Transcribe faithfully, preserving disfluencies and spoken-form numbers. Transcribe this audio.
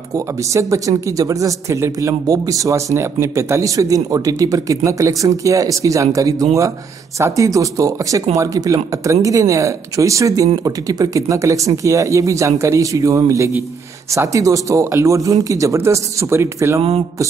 आपको अभिषेक बच्चन की जबरदस्त थ्रिलर फिल्म बॉब विश्वास ने अपने पैंतालीसवें दिन ओटीटी पर कितना कलेक्शन किया है, इसकी जानकारी दूंगा। साथ ही दोस्तों, अक्षय कुमार की फिल्म अतरंगी रे ने चौबीसवें दिन ओटीटी पर कितना कलेक्शन किया है, ये भी जानकारी इस वीडियो में मिलेगी। साथ ही दोस्तों, अल्लू अर्जुन की जबरदस्त सुपरहिट फिल्म।